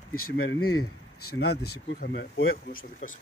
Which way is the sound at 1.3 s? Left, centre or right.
Left.